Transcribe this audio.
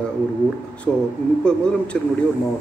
ஒரு ஊர். ஸோ இப்போ முதலமைச்சரினுடைய ஒரு மாவட்டம்.